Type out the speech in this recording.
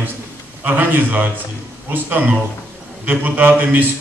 Організацій, установ, депутати міської.